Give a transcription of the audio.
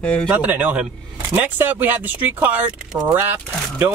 Not that I know him. Next up, we have the Street Kart Raptor.